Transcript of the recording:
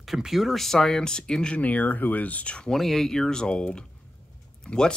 Computer science engineer who is 28 years old. What